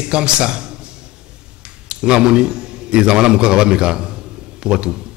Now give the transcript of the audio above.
Comme ça. Nga amoni eza malamu kaka bameka mpo bato.